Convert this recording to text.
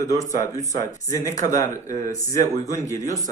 4 saat, 3 saat size ne kadar size uygun geliyorsa.